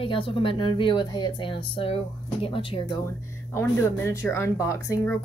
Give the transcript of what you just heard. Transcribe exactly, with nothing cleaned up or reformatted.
Hey guys, welcome back to another video with Hey It's Anna. So, let me get my chair going. I want to do a miniature unboxing real